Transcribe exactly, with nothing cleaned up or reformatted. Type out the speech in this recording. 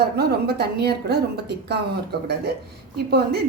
இருக்கணும், ரொம்ப தண்ணியாக இருக்கக்கூடாது, ரொம்ப திக்காகவும் இருக்கக்கூடாது. இப்போ வந்து.